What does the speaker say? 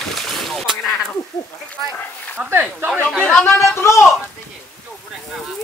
អត់ទេចង់ អាណាទៅ។